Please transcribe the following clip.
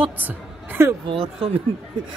Бурхан минь.